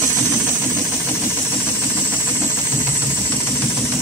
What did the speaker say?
(no speech)